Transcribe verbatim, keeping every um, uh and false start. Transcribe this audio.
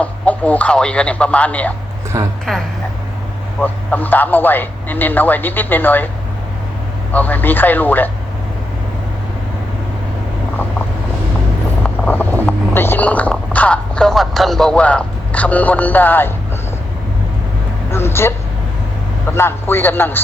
ของปู่เข่าอีกแล้วเนี่ยประมาณเนี้ย ครับ ค่ะ ก็ตามตามๆมาไว้เน้นๆเอาไว้นิดๆหน่อยๆก็ไม่มีใครรู้แหละ อืม ได้ยินพระก็วัดท่านบอกว่าคำนวณได้ หนึ่งเจ็ด ก็นั่งคุยกันนั่ง